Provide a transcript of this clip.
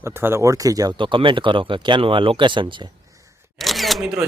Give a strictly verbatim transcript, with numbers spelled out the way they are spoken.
અથવા તો ઓળખી જાવ તો કમેન્ટ કરો કે ક્યાંનું આ લોકેશન છે. હેલો મિત્રો.